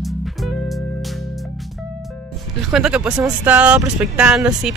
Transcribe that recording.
Les cuento que pues hemos estado prospectando así.